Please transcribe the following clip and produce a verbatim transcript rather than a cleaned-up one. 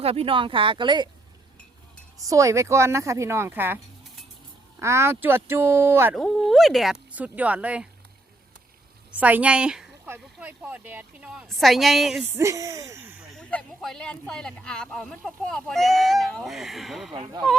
ค่ะพี่น้องค่ะก็เลย สวยไว้ก่อนนะคะ พี่น้องค่ะ อ้าวจวดจวดอุ้ยแดดสุดยอดเลย ใส่ไง หมูข่อยบ่ค่อยพอแดดพี่น้อง ใส่ไง หมูใส่หมูข่อยแล่นใส่แล้วก็อาบเอามันพอพอพอเดี๋ยวมันสิหนาว โอ้